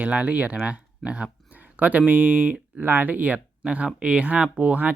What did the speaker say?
รายละเอียดเห็นไหมนะครับ ก็จะมีรายละเอียดนะครับ A5 Pro.